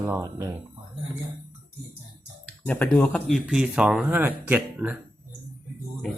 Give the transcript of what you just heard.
ลอดเลย ก่อนหน้าเนี้ยที่อาจารย์จัด เนี่ยไปดูครับ EP 257นะ ไปดูหน่อย